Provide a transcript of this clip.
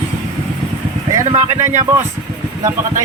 Ayan ang makina niya, boss. Napakatay.